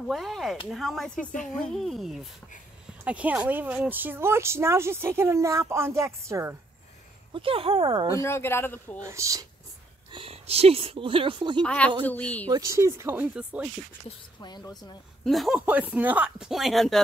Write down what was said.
Wet, and how am I supposed to leave? I can't leave. And she's, look, now she's taking a nap on Dexter. Look at her. Monroe, get out of the pool. She's literally I have to leave. Look, she's going to sleep. This was planned, wasn't it? No, it's not planned at